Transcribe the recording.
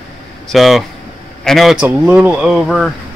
So I know it's a little over.